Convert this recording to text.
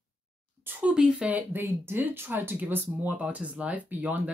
To be fair, they did try to give us more about his life beyond that.